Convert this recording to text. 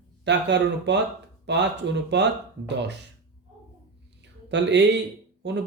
টাকার অনুপাত 5:10। তাহলে এই অনুপাত।